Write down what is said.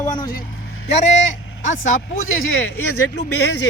આવવાનો છે. ત્યારે આ સાપુ જે છે એ જેટલું બેહે છે.